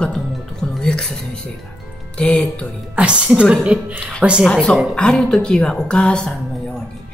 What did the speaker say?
かと思うと、この植草先生が手取り足取り教えてくれる。そう、ある時はお母さんのように。